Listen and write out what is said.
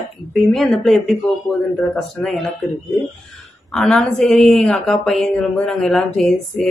இப்பயுமே அந்த பிள்ளை எப்படி போக போகுதுன்ற கஷ்டம் தான் எனக்கு இருக்குது. ஆனாலும் சரி, எங்கள் அக்கா பையன் சொல்லும்போது நாங்கள் எல்லோரும் சேர்ந்து.